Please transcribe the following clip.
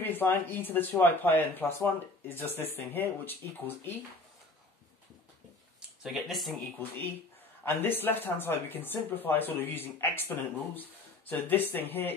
Previous line, e to the 2I pi n plus 1 is just this thing here, which equals e. So you get this thing equals e. And this left-hand side we can simplify sort of using exponent rules. So this thing here,